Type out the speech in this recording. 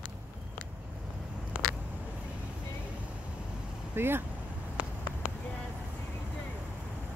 But yeah.